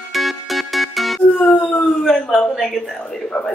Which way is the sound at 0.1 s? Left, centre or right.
Centre.